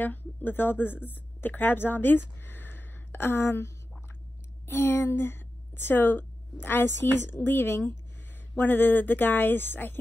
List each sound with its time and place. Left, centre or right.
0.0 s a woman's voice: left